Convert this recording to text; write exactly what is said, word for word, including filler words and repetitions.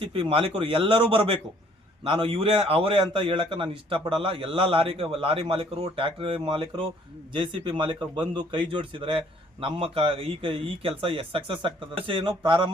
C P ಮಾಲೀಕರು ಎಲ್ಲರೂ ಬರಬೇಕು. ನಾನು ಇವರೇ ಅವರೇ ಅಂತ ಹೇಳಕ್ಕೆ ನಾನು ಇಷ್ಟಪಡಲ್ಲ. ಎಲ್ಲ ಲಾರಿ ಲಾರಿ ಮಾಲೀಕರು, ಟ್ಯಾಕ್ಟ್ರಿ ಮಾಲೀಕರು, J C B ಮಾಲೀಕರು ಬಂದು ಕೈ ಜೋಡಿಸಿದ್ರೆ ನಮ್ಮ ಕ ಈ ಕ- ಈ ಕೆಲಸ ಸಕ್ಸಸ್ ಆಗ್ತದೆ. ಏನು ಪ್ರಾರಂಭ.